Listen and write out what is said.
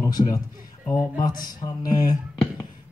Också det att ja, Mats han.